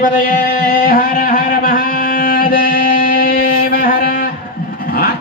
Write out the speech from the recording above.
Hara Hara Mahadeva Hara.